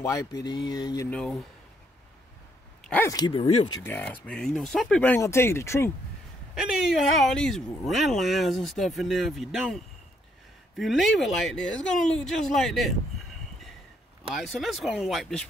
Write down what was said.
Wipe it in, you know. I just keep it real with you guys, man. You know, some people ain't gonna tell you the truth. And then you have all these run lines and stuff in there. If you don't, if you leave it like that, it's gonna look just like that. All right, so let's go and wipe this.